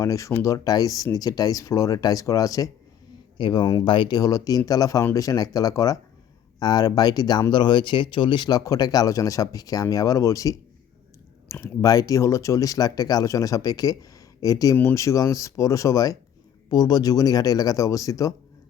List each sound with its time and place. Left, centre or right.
0.0 s speech: left
3.3 s speech: left
3.8 s speech: left
4.2 s speech: left
7.5 s speech: left
8.6 s speech: left
11.6 s speech: left
16.6 s speech: left